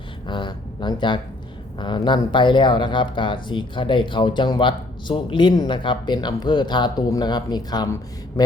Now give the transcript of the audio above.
หลังจาก นั่นไปแล้วนะครับก็สิได้เข้าจังหวัดสุรินทร์นะครับ เป็นอำเภอท่าตูมนะครับมีคำแม่